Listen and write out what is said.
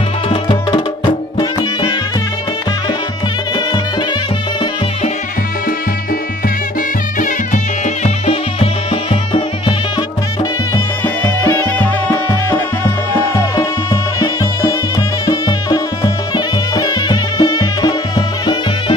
(no speech)